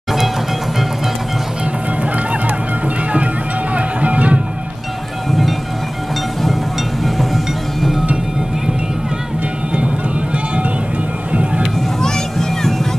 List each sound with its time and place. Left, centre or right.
3.7 s music: right
6.4 s music: centre
12.0 s a sound: centre